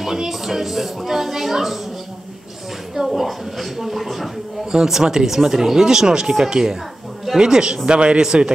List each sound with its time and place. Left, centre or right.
0.0 s a woman's voice: centre
2.9 s a woman's voice: centre
4.6 s a man's voice: centre; by 8.2 s right